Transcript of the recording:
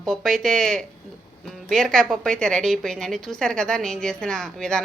పప్పు అయితే బీరకాయ పప్పు అయితే రెడీ అయిపోయిందండి. చూసారు కదా నేను చేసిన విధానం.